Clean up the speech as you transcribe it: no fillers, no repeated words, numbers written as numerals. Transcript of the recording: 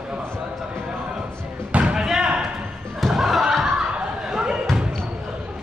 凯线。